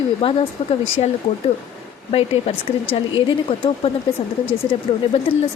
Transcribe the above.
వివాదాత్మక విషయాలను కోర్టు బయటే పరిష్కరించాలి. ఏదైనా కొత్త ఒప్పందంపై సంతకం చేసేటప్పుడు నిబంధనలను.